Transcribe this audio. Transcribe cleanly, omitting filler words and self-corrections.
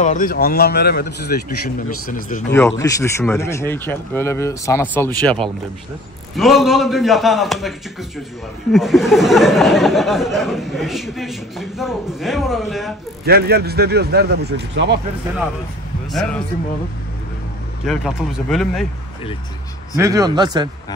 Vardı, hiç anlam veremedim. Siz de hiç düşünmemişsinizdir ne olduğunu. Yok, hiç düşünmedik. Böyle bir heykel, böyle bir sanatsal bir şey yapalım demişler. Ne oldu oğlum dedim, yatağın altında küçük kız çocuğu var diyor. Değişik değişik tripler oldu. Ne ora öyle ya? Gel gel, biz de diyoruz nerede bu çocuk? Sabah beri seni arıyoruz. Neredesin bu oğlum? Gel katıl bize. Bölüm ne? Elektrik. Ne diyorsun lan sen?